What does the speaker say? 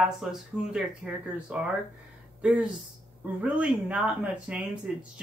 List who their characters are. There's really not much names. It's